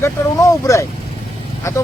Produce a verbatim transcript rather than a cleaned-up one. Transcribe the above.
ગટરો ન ઉભરાય. આ તો.